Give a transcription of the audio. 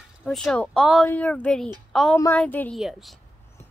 Will show all my videos.